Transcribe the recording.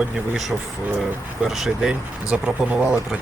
Сьогодні вийшов перший день. Запропонували.